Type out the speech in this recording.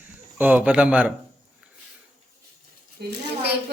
ஓ, 19.